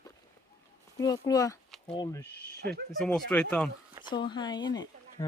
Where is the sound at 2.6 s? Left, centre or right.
Right.